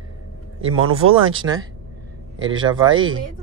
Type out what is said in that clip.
E mão no volante, né? Ele já vai...